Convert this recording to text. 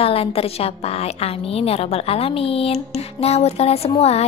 Bakalan tercapai. Amin ya robbal alamin. Nah, buat kalian semua